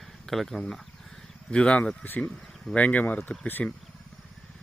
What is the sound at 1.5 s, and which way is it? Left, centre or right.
Speech, left.